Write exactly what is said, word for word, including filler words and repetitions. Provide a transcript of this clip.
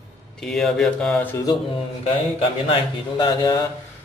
Thì việc uh, sử dụng cái cảm biến này thì chúng ta sẽ.